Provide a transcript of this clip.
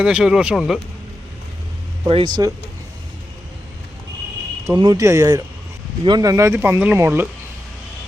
ഏകദേശം ഒരു വർഷമുണ്ട്. Price 95,000. Eon 2012 model.